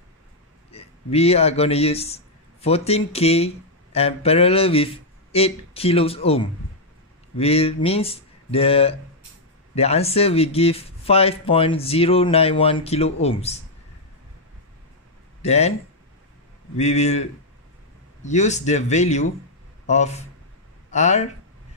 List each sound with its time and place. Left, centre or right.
0.7 s speech: centre
15.4 s speech: centre
16.7 s speech: centre